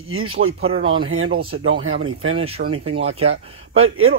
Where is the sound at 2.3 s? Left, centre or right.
Centre.